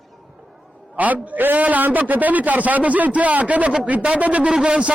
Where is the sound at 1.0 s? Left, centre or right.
Right.